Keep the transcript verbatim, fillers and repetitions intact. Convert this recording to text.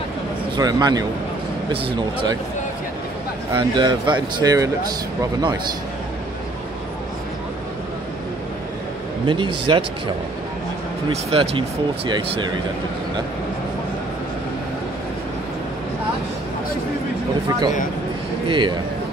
Sorry, a manual. This is an auto. And uh, that interior looks rather nice. Mini Z car. Probably thirteen forty A series engines in there. What have we got here?